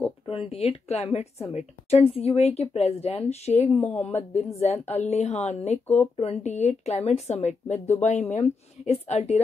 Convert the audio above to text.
COP28 climate summit. Students, UAE के president Sheikh Mohammed bin Zayed Al Nahyan ने COP28 climate summit में Dubai में इस अल्टीरा